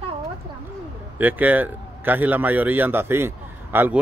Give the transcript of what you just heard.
Es que casi la mayoría anda así.